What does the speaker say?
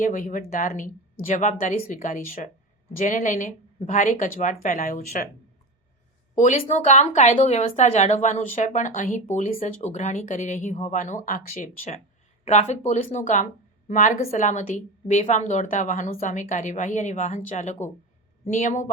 વહીવટદારની જવાબદારી સ્વીકારી છે, જેને લઈને ભારે કચવાટ ફેલાયો છે. પોલીસનું કામ કાયદો વ્યવસ્થા જાળવવાનું છે, પણ અહીં પોલીસ જ ઉઘરાણી કરી રહી હોવાનો આક્ષેપ છે. ટ્રાફિક પોલીસનું કામ માર્ગ સલામતી, બેફામ દોડતા વાહનો સામે કાર્યવાહી અને વાહન ચાલકો નિયમો.